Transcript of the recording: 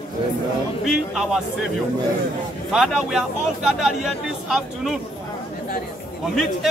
Be our Savior. Father, we are all gathered here this afternoon. Commit.